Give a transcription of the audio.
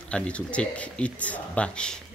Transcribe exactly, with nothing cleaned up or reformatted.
And it will take each batch.